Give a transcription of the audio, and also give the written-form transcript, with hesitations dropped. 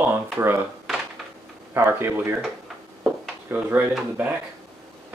Long for a power cable here. Goes right into the back.